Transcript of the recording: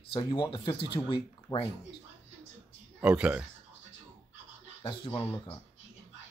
So you want the 52-week range. Okay. That's what you want to look up.